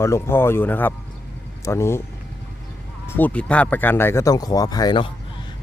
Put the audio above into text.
หลวงพ่ออยู่นะครับ ตอนนี้ พูดผิดพลาดประการใดก็ต้องขออภัยเนาะ